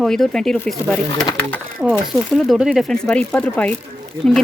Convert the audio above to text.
ಓ, ಇದು 20 ರುಪೀಸ್ ಬರೀ. ಓ, so full ದೊಡ್ಡದಿದೆ ಫ್ರೆಂಡ್ಸ್, ಬರೀ 20 ರೂಪಾಯಿ ನಿಮಗೆ.